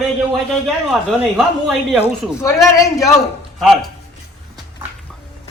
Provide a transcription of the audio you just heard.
જવું હોય તો જાય, વાંધો નહીં હો, હું અહીં બેહું છું. થોડી વાર રહીને જાઉં. હાલ.